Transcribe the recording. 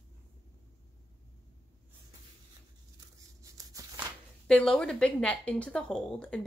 They lowered a big net into the hold and